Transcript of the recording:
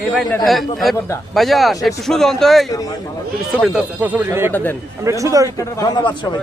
ভাইজান একটু সুযোগ তো, এই ছবি দেন, আমরা একটু সুযোগ। ধন্যবাদ সবাই।